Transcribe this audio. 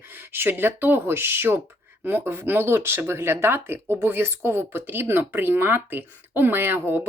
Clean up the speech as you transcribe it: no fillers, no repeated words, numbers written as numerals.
Що для того, щоб молодше виглядати, обов'язково потрібно приймати омегу,